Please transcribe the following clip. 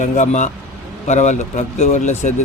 గంగమ్మ పరవళ్ళు. ప్రకృతి ఒడిలో సేద.